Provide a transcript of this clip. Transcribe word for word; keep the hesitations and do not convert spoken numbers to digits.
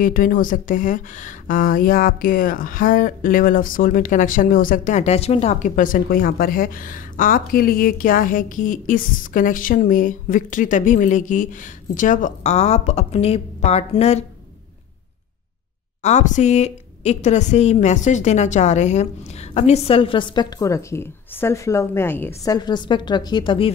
Twin हो सकते हैं आ, या आपके हर level of soulmate connection में हो सकते हैं। अटैचमेंट आपके पर्सन को यहाँ पर है। आपके लिए क्या है कि इस कनेक्शन में विक्ट्री तभी मिलेगी जब आप अपने पार्टनर आपसे ये एक तरह से ये मैसेज देना चाह रहे हैं, अपनी सेल्फ रिस्पेक्ट को रखिए, सेल्फ लव में आइए, सेल्फ रिस्पेक्ट रखिए, तभी।